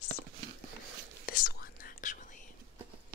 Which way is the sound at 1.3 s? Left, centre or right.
Left.